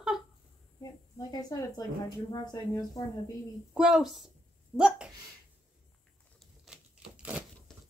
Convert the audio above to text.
Yep, like I said, it's like hydrogen peroxide, Neosporin, had baby. Gross. Look.